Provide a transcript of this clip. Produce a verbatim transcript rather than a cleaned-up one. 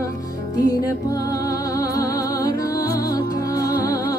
την παράτα.